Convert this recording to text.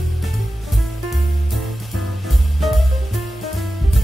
(no speech)